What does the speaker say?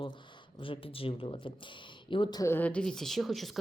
вже підживлювати. І от дивіться, ще хочу сказати.